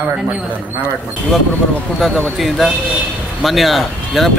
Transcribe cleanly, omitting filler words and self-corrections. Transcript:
ಧನ್ಯವಾದಗಳು. ಯುವ ಕುರುಬರ ಒಕ್ಕೂಟದ ವತಿಯಿಂದ ಮಾನ್ಯ ಜನಪ್ರಿಯ.